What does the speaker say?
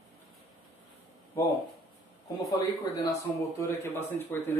Bom, como eu falei, coordenação motora aqui é bastante importante.